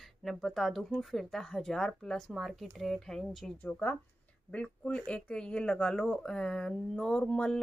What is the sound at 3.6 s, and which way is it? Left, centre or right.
Speech, left.